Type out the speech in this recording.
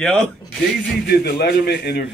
Yo. Jay-Z did the Letterman interview.